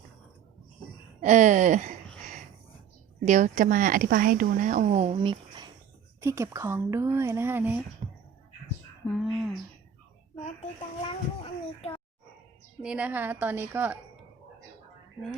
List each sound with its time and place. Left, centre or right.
1.2 s speech: right
3.2 s speech: right; by 7.8 s centre
8.0 s a sound: right
9.0 s speech: centre
11.0 s speech: left
12.8 s speech: centre